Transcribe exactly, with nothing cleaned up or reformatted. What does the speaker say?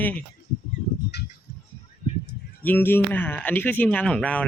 ยิ่งยิ่งนะคะ อันนี้คือทีมงานของเรา